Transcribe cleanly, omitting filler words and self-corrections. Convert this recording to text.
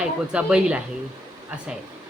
बायकोचा बैल आहे, असं आहे.